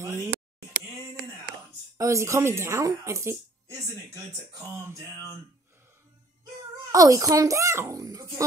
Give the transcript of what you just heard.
In and out. Oh, is he calming down? I think. Isn't it good to calm down? Oh, he calmed down.